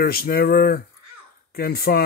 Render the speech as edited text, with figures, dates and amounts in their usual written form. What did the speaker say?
Never can find.